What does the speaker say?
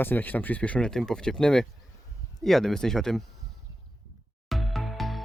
Czasym jakeś tam przispieszōne tympo wciepnymy i jadymy z tym światym.